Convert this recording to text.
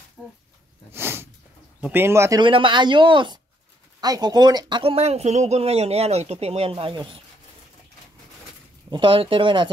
Tupiin mo, Ate Rowena, maayos. Ay, kukunin. Ako man ang sunugon ngayon. Ayan, o, itupi mo yan maayos. Ito, Ate Rowena.